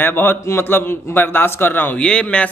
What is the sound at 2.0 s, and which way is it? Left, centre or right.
Speech, centre.